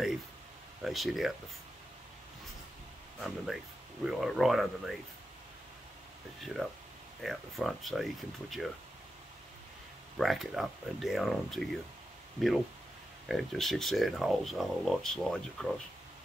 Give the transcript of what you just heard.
They sit out the underneath, right underneath. They sit up out the front, so you can put your bracket up and down onto your middle, and it just sits there and holds the whole lot, slides across.